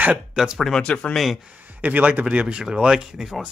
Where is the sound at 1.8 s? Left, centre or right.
Right.